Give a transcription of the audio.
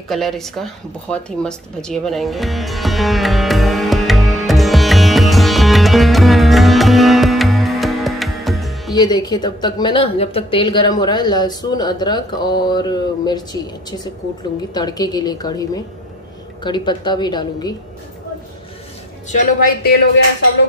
Colour इसका बहुत ही मस्त भजिए बनाएंगे। ये देखिए, तब तक मैं ना, जब तक तेल गरम हो रहा है, लहसुन, अदरक और मिर्ची अच्छे से कूट लूंगी तड़के के लिए। कढ़ी में कड़ी पत्ता भी डालूंगी। चलो भाई, तेल हो गया, सब लोग।